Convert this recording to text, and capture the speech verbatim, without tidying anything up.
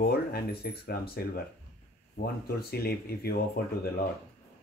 Gold and six gram silver. One tulsi leaf if you offer to the Lord.